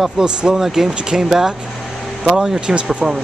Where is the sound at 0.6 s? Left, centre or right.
Centre.